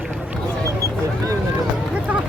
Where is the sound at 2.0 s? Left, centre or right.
Centre.